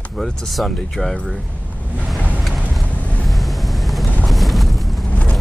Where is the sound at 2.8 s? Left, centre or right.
Left.